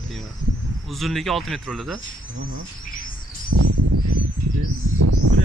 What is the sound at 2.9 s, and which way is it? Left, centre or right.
Bird, left.